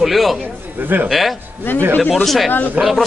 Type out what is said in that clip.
Σχολείο. Βεβαίως. Δεν μπορούσε. Πρώτα.